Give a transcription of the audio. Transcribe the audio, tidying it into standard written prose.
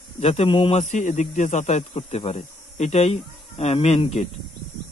যাতে মৌমাছি এদিক দিয়ে যাতায়াত করতে পারে। এটাই মেন গেট।